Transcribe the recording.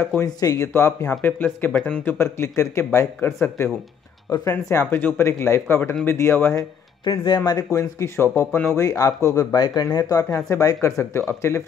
Coins चाहिए तो आप यहाँ पे प्लस के बटन के ऊपर क्लिक करके बाय कर सकते हो। और फ्रेंड्स यहाँ पे जो ऊपर एक लाइव का बटन भी दिया हुआ है। फ्रेंड्स ये हमारे कॉइन्स की शॉप ओपन हो गई। आपको अगर बाय करना है तो आप यहाँ से बाय कर सकते हो। अब चलिए।